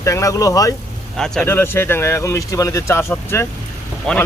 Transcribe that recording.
ট্যাংরাগুলো হয়। আচ্ছা, এটা হলো সেই ট্যাংরা, এখন মিষ্টি পানিতে চাষ হচ্ছে। অনেক।